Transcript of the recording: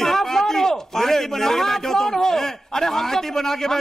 Party बना के बैठे हो तुम। अरे हम पार्टी बना के।